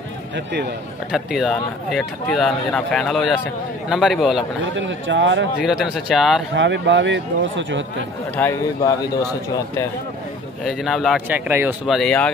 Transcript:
38,000। 38,000। ये 38,000 जनाब फाइनल हो जासे। नंबर ही बोल अपना। 0304। 0304। 28 22 274। 28 22 274। ये जनाब लाट चेक कराई, उस तो बाद ये आ।